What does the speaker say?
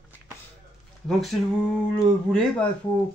Donc si vous le voulez, il faut